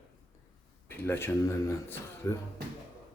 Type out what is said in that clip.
Pilləkənlərlə çıxırıq.